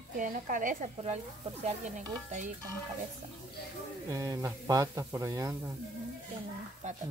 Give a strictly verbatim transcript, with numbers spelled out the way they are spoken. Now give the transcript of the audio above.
Tiene cabeza por, por si a alguien le gusta ahí con cabeza. Eh, las patas por ahí andan. Uh-huh, tienen las patas.